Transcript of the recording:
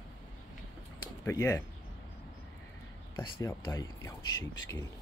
But yeah, that's the update, the old sheepskin.